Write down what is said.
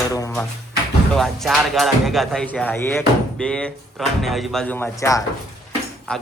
રૂમમાં. તો આ ચાર ગાળા ભેગા થાય છે. આ એક, બે, ત્રણ ને આજુબાજુમાં ચાર. આ.